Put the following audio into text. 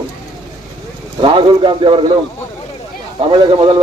ராகுல் காந்தி அவர்களும் தமிழக முதல்வர்.